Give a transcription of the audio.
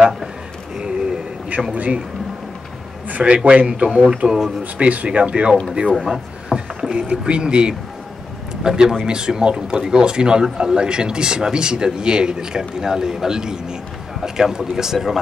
Diciamo così, frequento molto spesso i campi Rom di Roma e quindi abbiamo rimesso in moto un po' di cose, fino alla recentissima visita di ieri del cardinale Vallini al campo di Castelromano.